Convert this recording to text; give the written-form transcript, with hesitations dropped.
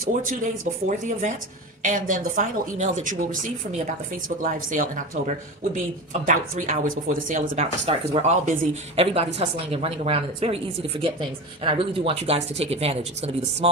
Or 2 days before the event. And then the final email that you will receive from me about the Facebook Live sale in October would be about 3 hours before the sale is about to start, because we're all busy. Everybody's hustling and running around, and it's very easy to forget things. And I really do want you guys to take advantage. It's going to be the small